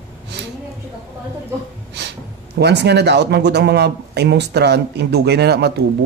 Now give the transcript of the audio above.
Once nga nadaot man gud ang mga imong strand, indugay na na matubo.